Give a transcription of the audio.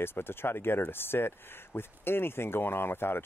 But to try to get her to sit with anything going on without a